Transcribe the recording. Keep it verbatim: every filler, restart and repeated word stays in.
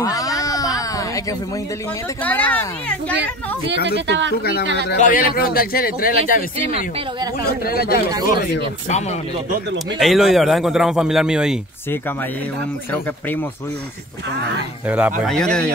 Ah, es que fuimos inteligentes, camarada. Fíjate que estaba rica la Todavía le pregunté al Chele, trae la llave. Sí, me dijo. Julio, trae la llave. Sí, me dijo. Vámonos. Los dos de los Ey, y de verdad encontraron un familiar mío ahí. Sí, cama, ahí un, creo que primo suyo, un cipotón ahí. De verdad, pues. Ahí donde